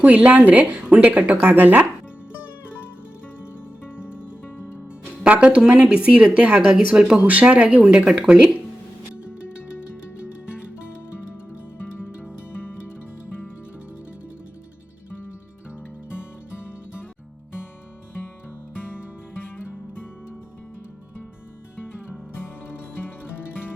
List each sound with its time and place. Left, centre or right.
0.0 s speech: right
3.8 s music: left
5.2 s speech: right
7.2 s speech: right
7.9 s speech: centre
12.3 s music: left
18.8 s music: left